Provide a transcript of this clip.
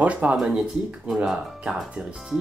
Roche paramagnétique ont la caractéristique